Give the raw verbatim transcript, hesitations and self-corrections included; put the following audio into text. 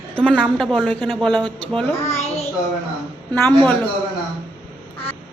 তোমার নামটা বলো, এখানে বলা হচ্ছে, বলো। করতে হবে না। নাম বলো। হবে না।